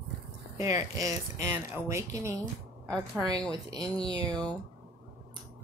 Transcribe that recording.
There is an awakening occurring within you.